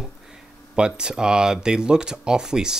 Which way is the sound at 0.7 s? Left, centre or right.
Centre.